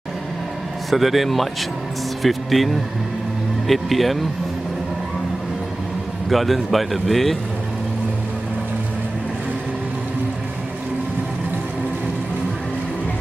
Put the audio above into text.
Saturday, March 15, 8 p.m. Gardens by the Bay.